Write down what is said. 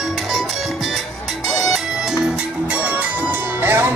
É.